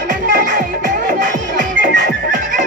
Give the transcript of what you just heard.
(no speech)